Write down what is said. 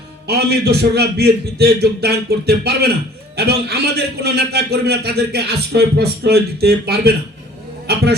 আওয়ামী দোসররা বিএনপিতে যোগদান করতে পারবে না এবং আমাদের কোনো নেতা কর্মীরা তাদেরকে আশ্রয় প্রশ্রয় দিতে পারবে না। আপনারা।